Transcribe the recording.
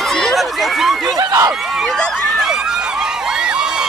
뒤로 뒤로.